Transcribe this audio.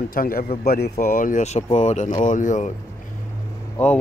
Thank everybody for all your support and all.